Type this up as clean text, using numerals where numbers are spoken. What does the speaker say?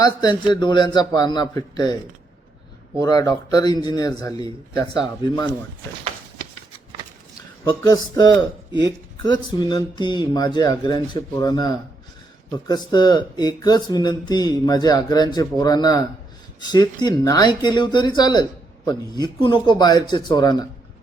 आज त्यांच्या डोळ्यांचा पारणा फिटतंय. पोरा डॉक्टर इंजिनियर झाली, त्याचा अभिमान वाटतंय. फकस्त एकच विनंती माझ्या आग्र्यांचे पोरांना, फकस्त एकच विनंती माझ्या आग्र्यांचे पोरांना, शेती नाही केली तरी चालेल, पण इकू नको बाहेरचे चोरांना.